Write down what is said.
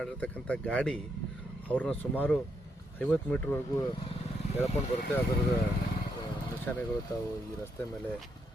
ಮಾಡಿರ್ತಕ್ಕಂಥ ಗಾಡಿ ಅವ್ರನ್ನ ಸುಮಾರು 50 ಮೀಟ್ರ್ವರೆಗೂ ಎಳ್ಕೊಂಡು ಬರುತ್ತೆ. ಅದರ ನಿಶಾನೆಗಳು ತಾವು ಈ ರಸ್ತೆ ಮೇಲೆ.